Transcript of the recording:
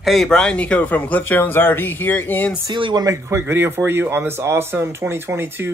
Hey, Brian, Nico from Cliff Jones RV here in Sealy. Want to make a quick video for you on this awesome 2022